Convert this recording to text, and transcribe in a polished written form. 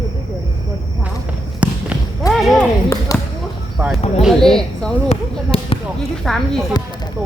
ไป เอาเลยสองลูก 23-20